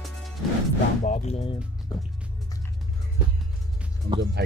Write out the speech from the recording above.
इस्लामाबाद में हम जब।